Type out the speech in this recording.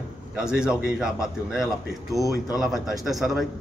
Às vezes alguém já bateu nela, apertou, então ela vai estar estressada, vai